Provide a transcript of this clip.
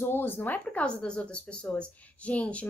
não é por causa das outras pessoas. Gente,